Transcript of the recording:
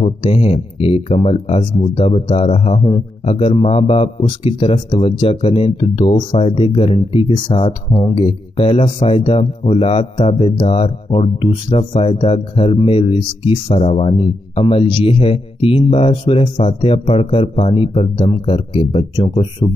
होते हैं। एक अमल आज़मुदा बता रहा हूँ, अगर माँ बाप उसकी तरफ तवज्जो करें तो दो फ़ायदे गारंटी के साथ होंगे। पहला फ़ायदा औलाद ताबेदार और दूसरा फ़ायदा घर में रिज़्क़ की फरावानी। अमल ये है, 3 बार सूरह फातिहा पढ़कर पानी पर दम करके बच्चों को सुबह।